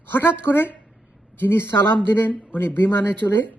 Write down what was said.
হঠাৎ করে যিনি সালাম দিলেন উনি বিমানে চলে।